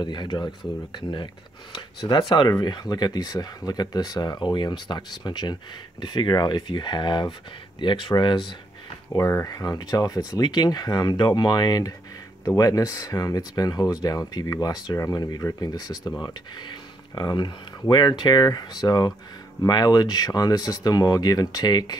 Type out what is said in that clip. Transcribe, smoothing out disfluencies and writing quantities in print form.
The hydraulic fluid will connect. So that's how to look at these. Look at this OEM stock suspension to figure out if you have the XRES or to tell if it's leaking. Don't mind the wetness. It's been hosed down with PB Blaster. I'm going to be ripping the system out. Wear and tear. So mileage on this system will give and take.